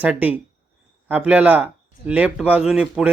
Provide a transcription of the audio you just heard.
साठी आपल्याला लेफ्ट बाजूने पुढे.